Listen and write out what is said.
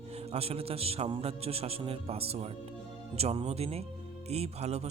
আসলে তার সাম্রাজ্য শাসনের পাসওয়ার্ড। জন্মদিনে এই ভালোবাসা।